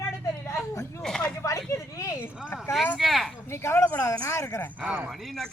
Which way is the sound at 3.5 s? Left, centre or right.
Left.